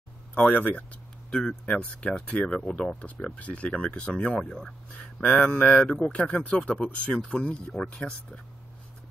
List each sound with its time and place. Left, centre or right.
0.5 s speech: left
1.3 s speech: centre
5.2 s speech: left
7.7 s speech: centre